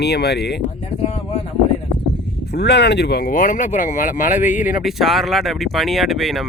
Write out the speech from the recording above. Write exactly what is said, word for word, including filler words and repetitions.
மாதிரி. அந்த இடத்துல போனால் நம்மளே நினச்சிட்டு போய் ஃபுல்லாக நனைஞ்சிருப்போம். அங்கே போனோம்னா அப்புறம் அங்கே மழை மழை பெய்யும், இல்லைன்னா அப்படியே சாரலாட்டு அப்படி பனியாட்டு பெய்யும் நம்ம.